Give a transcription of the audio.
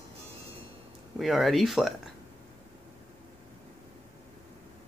We are at E flat.